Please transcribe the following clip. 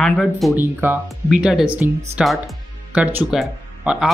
Android 14 का beta testing start कर चुका है और।